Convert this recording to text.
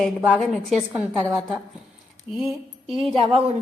బాగా మిక్స్ చేసుకున్న తర్వాత ఈ రవ.